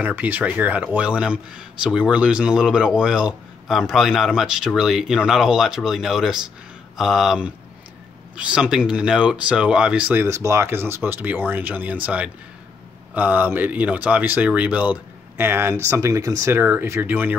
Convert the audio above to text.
Centerpiece right here had oil in them, so we were losing a little bit of oil. Probably not much to really, you know, not a whole lot to really notice. Something to note, so obviously this block isn't supposed to be orange on the inside. You know, it's obviously a rebuild, and something to consider if you're doing your